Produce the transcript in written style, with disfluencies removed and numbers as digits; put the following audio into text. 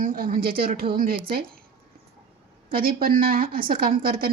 म्हणजे याच्यावर ठेवून घ्यायचं आहे. कधी पण ना असं काम करताना.